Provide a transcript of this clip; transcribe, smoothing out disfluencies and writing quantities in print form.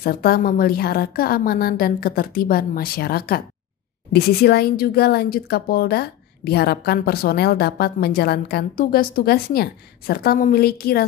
serta memelihara keamanan dan ketertiban masyarakat. Di sisi lain juga, lanjut Kapolda, diharapkan personel dapat menjalankan tugas-tugasnya serta memiliki rasa